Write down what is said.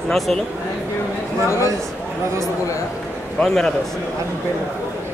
Now solo? कौन मेरा दोस्त?